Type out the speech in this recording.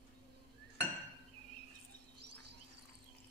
(no speech)